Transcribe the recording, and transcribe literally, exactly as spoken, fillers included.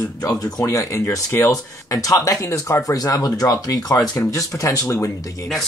of Draconia in your scales. And top decking this card, for example, to draw three cards can just potentially win you the game. Next.